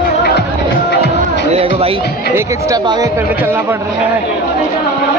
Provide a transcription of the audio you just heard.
ये देखो भाई, एक एक स्टेप आगे करके चलना पड़ रहा है।